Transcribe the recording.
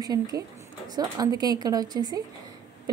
So అందుకే ఇక్కడ వచ్చేసి.